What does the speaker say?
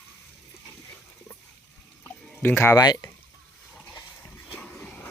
ดึงขาไว้